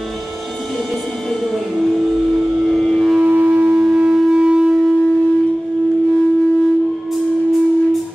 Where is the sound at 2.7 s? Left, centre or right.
Centre.